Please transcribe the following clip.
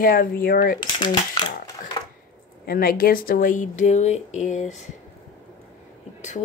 Have your SlingShock. And I guess the way you do it is you twist.